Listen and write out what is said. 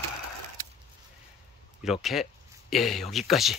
이렇게, 예, 여기까지.